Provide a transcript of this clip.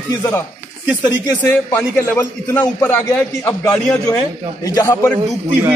देखिए जरा किस तरीके से पानी का लेवल इतना ऊपर आ गया है कि अब गाड़ियां जो हैं यहाँ पर डूबती हुई।